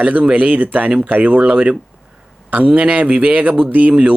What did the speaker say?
പലതും വിലയിരുത്താനും കഴിവുള്ളവരും അങ്ങനെ വിവേകബുദ്ധിയും.